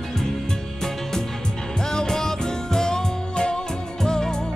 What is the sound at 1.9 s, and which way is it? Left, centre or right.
Music, centre.